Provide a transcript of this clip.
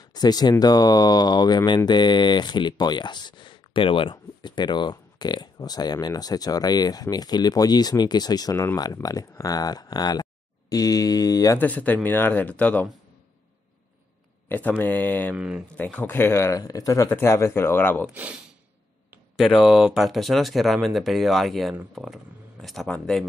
Estoy siendo, obviamente, gilipollas. Pero bueno, espero que os haya menos hecho reír mi gilipollismo y que sois un normal, ¿vale? Ala. Y antes de terminar del todo, esto es la tercera vez que lo grabo. Pero para las personas que realmente han perdido a alguien por esta pandemia,